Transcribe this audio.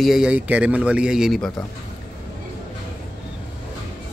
है या ये कैरेमल वाली है ये नहीं पता।